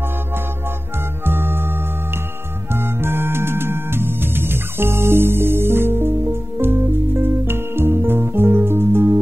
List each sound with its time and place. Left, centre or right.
1.2 s music: right